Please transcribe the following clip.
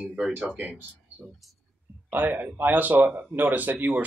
Very tough games. So. I also noticed that you were